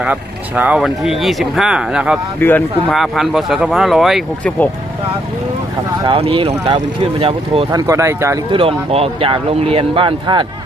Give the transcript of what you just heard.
ครับเช้าวันที่ 25 นะครับ เดือนกุมภาพันธ์พศ2566ครับเช้านี้หลวงตาบุญชื่นปัญญาพุทโธท่านก็ได้จาริกธุดงค์ออกจากโรงเรียนบ้านธาตุ